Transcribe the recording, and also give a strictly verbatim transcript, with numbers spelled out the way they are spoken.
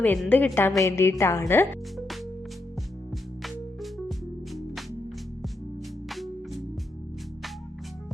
വെന്ത് കിട്ടാൻ വേണ്ടിയിട്ടാണ്.